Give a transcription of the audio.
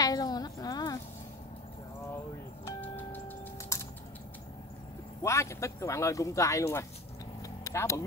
Luôn đó. Trời. Quá trời tức các bạn ơi, gung tay luôn rồi. Cá bự.